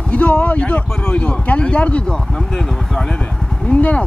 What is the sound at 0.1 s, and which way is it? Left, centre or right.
Speech, left.